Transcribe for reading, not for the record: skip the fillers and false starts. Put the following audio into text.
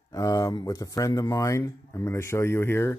with a friend of mine. I'm going to show you here.